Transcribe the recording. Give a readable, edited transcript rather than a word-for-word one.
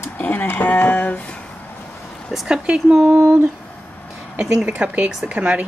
And I have this cupcake mold. I think the cupcakes that come out of